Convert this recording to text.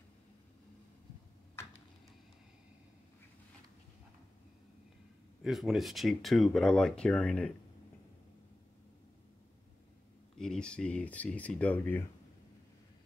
This one is cheap too, but I like carrying it. EDC, CCW.